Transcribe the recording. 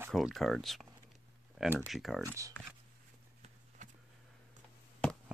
Code cards, energy cards.